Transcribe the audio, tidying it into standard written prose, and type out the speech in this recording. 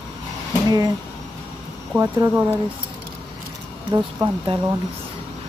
Miren, $4 los pantalones.